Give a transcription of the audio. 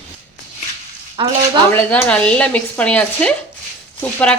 அவ்வளவுதான். அவ்வளோதான், நல்லா மிக்ஸ் பண்ணியாச்சு. சூப்பராக.